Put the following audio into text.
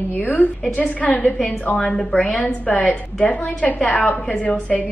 Youth. It just kind of depends on the brands, but definitely check that out because it'll save you